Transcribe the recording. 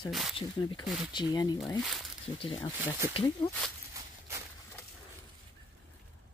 So she was going to be called a G anyway, because we did it alphabetically. Oops.